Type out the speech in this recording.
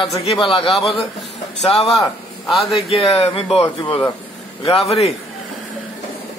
Κατσοκύπαλα κάποτε. Σάβα, άντε και μην πω τίποτα. Γαβρί.